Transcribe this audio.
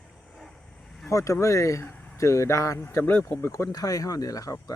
พอจำเลยเจอด่านจำเลยผมเป็นคนไทยเฮาเนี่ยแหละครับ